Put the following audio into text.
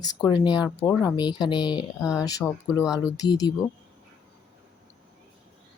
Mix করে নেওয়ার পর আমি এখানে সবগুলো আলু দিয়ে দিব।